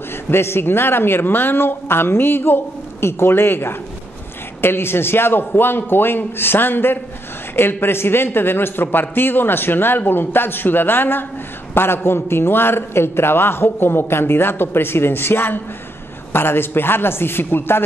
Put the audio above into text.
Designar a mi hermano, amigo y colega, el licenciado Juan Cohen Sander, el presidente de nuestro Partido Nacional Voluntad Ciudadana, para continuar el trabajo como candidato presidencial, para despejar las dificultades.